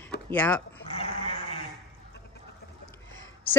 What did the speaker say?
Yep.